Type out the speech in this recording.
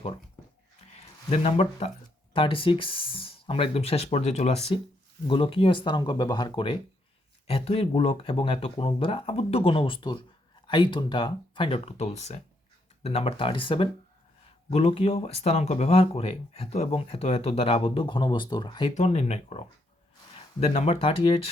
করো। দেন নাম্বার 36, আমরা একদম শেষ পর্যায়ে চলে আসছি। গোলকীয় স্থানাঙ্ক ব্যবহার করে এতই গোলক এবং এত কোণক দ্বারা আবদ্ধ ঘনবস্তুর আয়তনটা ফাইন্ড আউট করতে বলছে। দেন নাম্বার 37, গোলকীয় স্থানাঙ্ক ব্যবহার করে এত এবং এত এত দ্বারা আবদ্ধ ঘনবস্তুর আয়তন নির্ণয় করো। দেন নাম্বার 38।